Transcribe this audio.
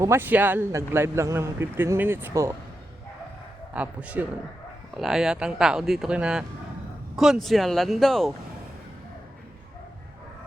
Pumasyal, nag-live lang ng 15 minutes po. Tapos yun, wala yatang tao dito kina Konsehal Lando.